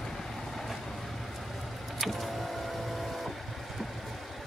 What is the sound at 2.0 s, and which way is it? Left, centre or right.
Vehicle, centre.